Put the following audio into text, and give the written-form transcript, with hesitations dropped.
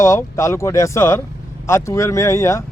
વાવ, તાલુકો ડેસર. આ તુવેર મેં અહીંયા.